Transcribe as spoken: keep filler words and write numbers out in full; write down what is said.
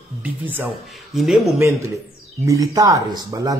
Divisão. E nesse momento, militares.